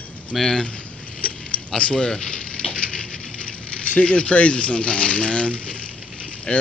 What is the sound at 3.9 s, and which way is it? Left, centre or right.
Speech, left.